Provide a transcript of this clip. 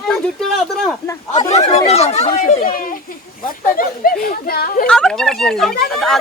ചുറ്റടാ, അത്ര. എവിടെ പോയി?